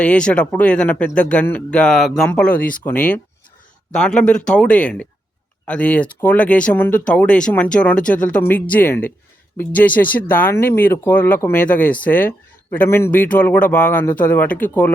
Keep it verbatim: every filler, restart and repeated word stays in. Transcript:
వేసేటప్పుడు ఏదైనా పెద్ద గన్ గంపలో తీసుకొని దాంట్లో మీరు తౌడేయండి. అది కోళ్ళకి వేసే ముందు తౌడు వేసి మంచిగా రెండు చేతులతో మిక్స్ చేయండి. మిక్స్ చేసేసి దాన్ని మీరు కోళ్ళకు మేతగా వేస్తే vitamin B twelve కూడా బాగా అందుతుంది వాటికి. కోళ్ళు.